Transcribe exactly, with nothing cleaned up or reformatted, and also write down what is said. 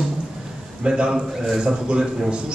Medal za długoletnią służbę.